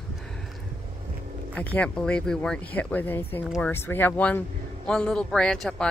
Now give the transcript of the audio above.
I can't believe we weren't hit with anything worse. We have one little branch up